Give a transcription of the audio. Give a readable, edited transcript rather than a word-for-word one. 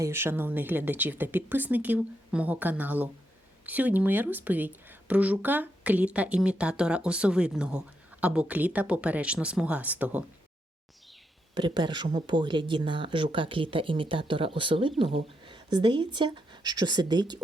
Шановних глядачів та підписників мого каналу. Сьогодні моя розповідь про жука кліта-імітатора осовидного або кліта поперечно-смугастого. При першому погляді на жука кліта-імітатора осовидного здається, що сидить